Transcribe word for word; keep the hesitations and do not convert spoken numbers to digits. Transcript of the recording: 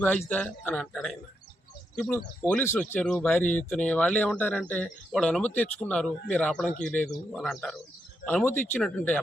బాధ్యత అని అంటాడు ఆయన. ఇప్పుడు పోలీసులు వచ్చారు భారీ ఎత్తున, వాళ్ళు ఏమంటారంటే వాళ్ళు అనుమతి తెచ్చుకున్నారు, మీరు ఆపడానికి లేదు అని అంటారు. అనుమతి ఇచ్చినట్టుంటే.